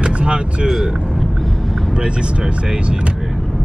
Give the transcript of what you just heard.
It's hard to register Sage in Korea.